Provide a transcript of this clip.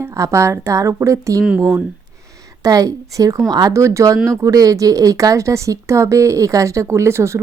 আবার তার উপরে তিন বোন। তাই সেরকম আদর যত্ন করে যে এই কাজটা শিখতে হবে, এই কাজটা করলে শ্বশুর।